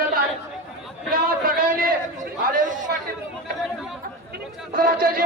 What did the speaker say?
आपल्या सगळ्यांनी आणि प्रशासनाचे जे.